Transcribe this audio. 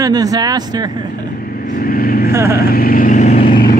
A disaster.